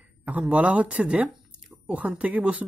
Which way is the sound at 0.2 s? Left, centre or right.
Right.